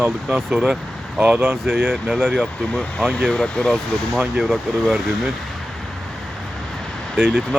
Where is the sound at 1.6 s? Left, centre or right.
Centre.